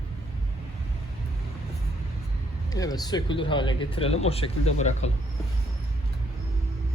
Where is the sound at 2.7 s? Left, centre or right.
Centre.